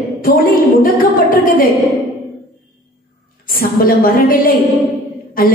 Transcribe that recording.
தொழில் முடக்கப்பட்டிருக்குது, சம்பளம் வரவில்லை.